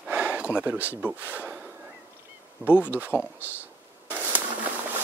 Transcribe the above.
Qu'on appelle aussi beauf. Beauf de France.